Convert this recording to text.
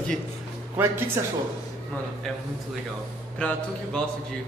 Aqui. Como é que você achou? Mano, é muito legal. Pra tu que gosta de